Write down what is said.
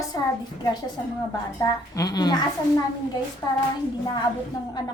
Sa disgrasya sa mga bata. Inaasan namin guys para hindi naabot ng anak.